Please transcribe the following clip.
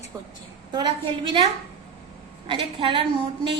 করছে। তোরা খেলবি না? আরে খেলার মুড নেই।